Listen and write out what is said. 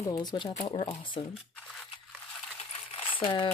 Which I thought were awesome. So